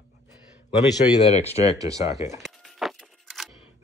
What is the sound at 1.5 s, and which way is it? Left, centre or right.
Speech, left.